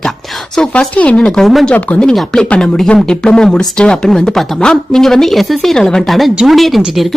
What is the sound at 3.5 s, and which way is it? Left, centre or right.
Speech, left.